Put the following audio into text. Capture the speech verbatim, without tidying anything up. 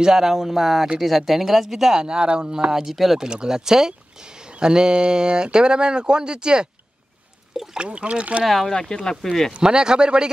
બીજા રાઉન્ડમાં ટીટી સાહેબ ત્રણ ગ્લાસ પીધા અને આ રાઉન્ડમાં હજી પેલો પેલો ગ્લાસ છે. અને કેમેરામેન કોણ જીતશે? શું ખબર પડે આવડા કેટલાક પીવે? મને ખબર પડી.